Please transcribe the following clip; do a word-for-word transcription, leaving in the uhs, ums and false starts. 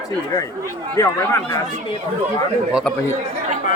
สี่เลยเลี้ยวไปบ้านหาสิบเมตร ขอกลับไปที่